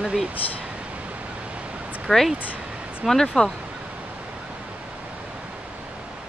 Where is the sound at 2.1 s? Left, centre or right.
Centre.